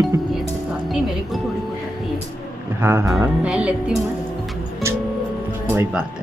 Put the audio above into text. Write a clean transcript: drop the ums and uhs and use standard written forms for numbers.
ऐसे तो आती है मेरे को, थोड़ी बहुत आती है। हाँ हाँ, पहन लेती हूँ मैं। वही बात है।